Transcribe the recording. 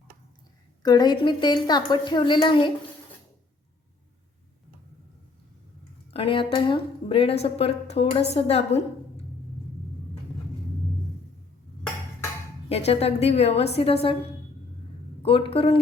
कढईत मी तेल तापत ठेवलेलं आहे आणि आता ह्या ब्रेड असं परत थोडंसं दाबून याच्यात अगदी व्यवस्थित असा कोट करून.